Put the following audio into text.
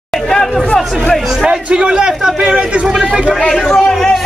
Down the bottom, please. Ed, to your left, up here, Ed, this one with the figure. Ed, right.